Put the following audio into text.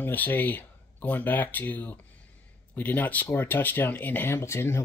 I'm going to say, going back to, we did not score a touchdown in Hamilton.